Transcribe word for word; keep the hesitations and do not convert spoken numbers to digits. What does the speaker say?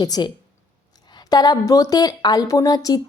এসেছে। তারা ব্রতের আলপনা চিত্র।